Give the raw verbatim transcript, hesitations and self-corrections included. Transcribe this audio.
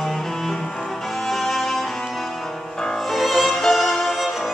(no speech)